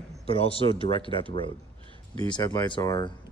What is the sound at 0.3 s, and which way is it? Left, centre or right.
Speech, left.